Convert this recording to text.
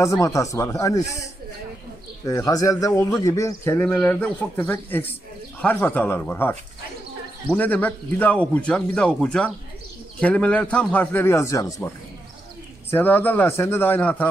Yazım hatası var. Hani Hazel'de olduğu gibi kelimelerde ufak tefek harf hataları var. Harf. Bu ne demek? Bir daha okuyacağım, bir daha okuyacağım. Kelimeleri tam harfleri yazacaksınız bak. Seda'da da sende de aynı hata.